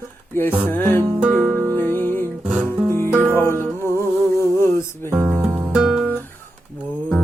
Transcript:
Geçen günleyin yolumuz benim. Bu.